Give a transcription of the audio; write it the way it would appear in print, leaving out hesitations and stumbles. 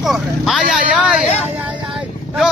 Ay, ay, ay.